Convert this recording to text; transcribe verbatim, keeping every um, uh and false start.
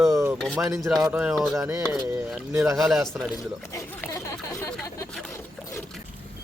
ముంబై నుంచి రావటం ఏమో కానీ అన్ని రకాలు వేస్తున్నాడు ఇందులో.